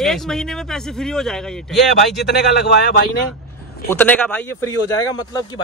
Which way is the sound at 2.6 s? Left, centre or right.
Left.